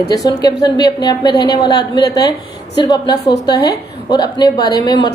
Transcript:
Jason केम्पसन भी अपने आप में रहने वाला आदमी रहता है, सिर्फ अपना सोचता है और अपने बारे में।